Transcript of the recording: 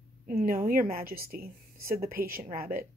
No, your Majesty, said the patient rabbit.